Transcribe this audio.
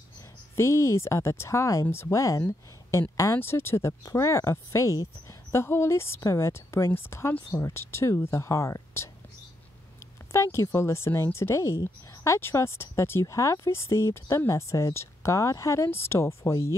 These are the times when, in answer to the prayer of faith, the Holy Spirit brings comfort to the heart. Thank you for listening today. I trust that you have received the message God had in store for you.